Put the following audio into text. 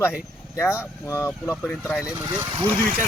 आहे त्या पुलापर्यंत राहिले, म्हणजे बुरदुवीच्या.